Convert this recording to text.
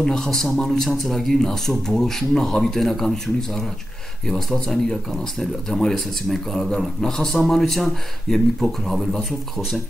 Նախասահմանության ծրագիրն, Աստծո որոշումն է հավիտենականությունից առաջ, եւ Աստված այն իրականացնելու է։ Դրա համար ես ասացի, մենք կանդրադառնանք նախասահմանության եւ մի փոքր հավելվածով կխոսենք։